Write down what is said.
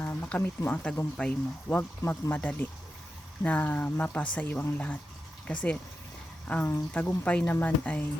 Makamit mo ang tagumpay mo. Huwag magmadali na mapasa iyo ang lahat. Kasi ang tagumpay naman ay